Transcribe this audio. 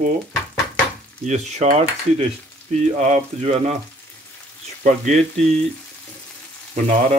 को ये शॉर्ट सी रेसिपी आप जो है ना स्पगेटी बना रहा।